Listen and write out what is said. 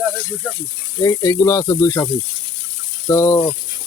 এইগুলো আছে 200 পিস। তো।